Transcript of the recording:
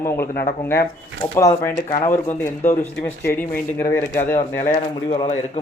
உங்களுக்கு நடக்குங்க. 30வது பாயிண்ட், கணவருக்கு வந்து எந்த ஒரு விஷயத்தையுமே ஸ்டெடி மைண்டுங்கிறதே இருக்காது. அவர் நிலையான முடிவு அவரால் எடுக்க.